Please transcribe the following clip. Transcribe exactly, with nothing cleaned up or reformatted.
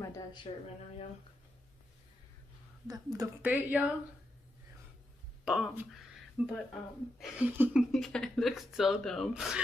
My dad's shirt right now, y'all. The, the fit, y'all, bomb. But um, I look so dumb.